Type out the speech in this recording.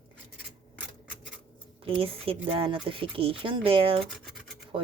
Please hit the notification bell.